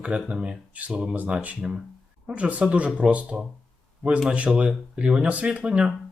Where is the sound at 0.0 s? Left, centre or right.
Right.